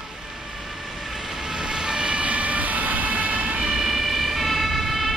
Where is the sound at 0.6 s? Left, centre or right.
Centre; by 3.6 s right.